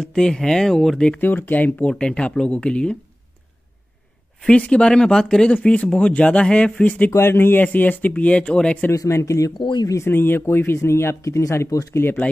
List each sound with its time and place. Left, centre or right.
0.0 s speech: centre
1.2 s speech: left
1.9 s speech: centre
4.4 s speech: centre
7.1 s speech: left
7.6 s speech: left
8.9 s speech: left
10.0 s speech: left